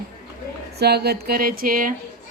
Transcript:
સ્વાગત કરે છે.